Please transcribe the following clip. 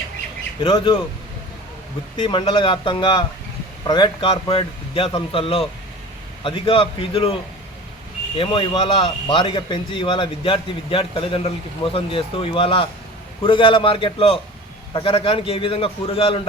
ఈరోజు గుత్తి మండల వ్యాప్తంగా ప్రైవేట్ కార్పొరేట్ విద్యా సంస్థల్లో అధిక ఫీజులు ఏమో ఇవాళ భారీగా పెంచి ఇవాళ విద్యార్థి తల్లిదండ్రులకి మోసం చేస్తూ ఇవాళ కూరగాయల మార్కెట్లో రకరకానికి ఏ విధంగా కూరగాయలు.